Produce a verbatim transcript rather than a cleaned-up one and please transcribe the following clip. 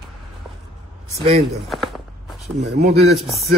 سبعين درهم. شوف معايا موديلات بزاف.